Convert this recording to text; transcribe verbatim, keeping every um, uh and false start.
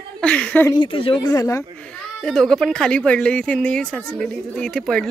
आणि इथे जोक झाला, ते दोघं पण खाली पडले. इथे नीळ साचलेली, तर ते इथे पडले.